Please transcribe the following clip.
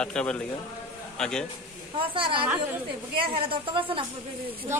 আটকাবার লেগে আগে? হ্যাঁ স্যার, আগে করছে, গিয়া হেরা ধরতে পারছে না।